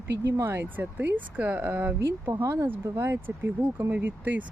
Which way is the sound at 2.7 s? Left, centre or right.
Right.